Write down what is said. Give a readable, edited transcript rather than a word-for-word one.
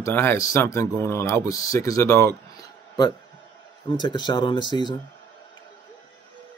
I had something going on. I was sick as a dog. But let me take a shot on the season.